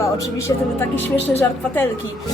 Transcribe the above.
Oczywiście to był taki śmieszny żart patelki.